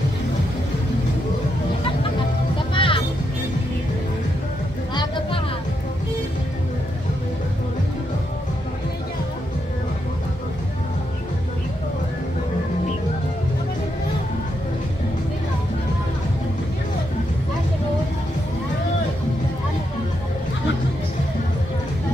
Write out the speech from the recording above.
Isa pa. Maaga pa ha.